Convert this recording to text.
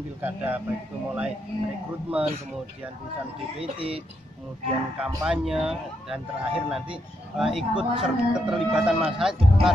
Pilkada, baik itu mulai rekrutmen, kemudian penyusunan DPT, kemudian kampanye, dan terakhir nanti ikut keterlibatan masyarakat serta.